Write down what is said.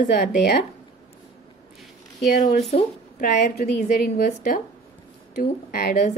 Are there. Here also prior to the Z inverse term, two adders.